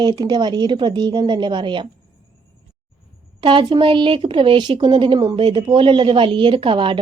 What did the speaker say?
വലിയൊരു പ്രതീകം തന്നെ പറയാം. താജ്മഹലിലേക്ക് പ്രവേശിക്കുന്നതിന് മുമ്പ് ഇതുപോലുള്ളൊരു വലിയൊരു കവാടം.